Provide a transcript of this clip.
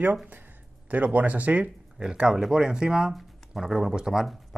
Te lo pones así, el cable por encima. Bueno, creo que lo he puesto mal.